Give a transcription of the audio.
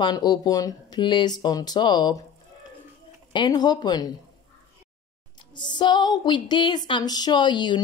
Open, place on top and open. So with this, I'm sure you